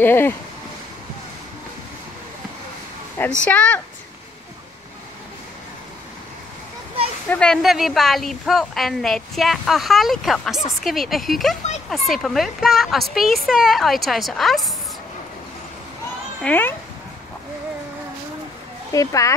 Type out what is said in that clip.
Ja. Er det sjovt? Nu venter vi bare lige på, at Nadja og Holly kommer. Så skal vi ind og hygge og se på møbler og spise og i Toys R Us. Ja? Det er bare